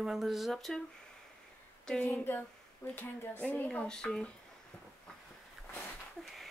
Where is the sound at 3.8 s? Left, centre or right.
Centre.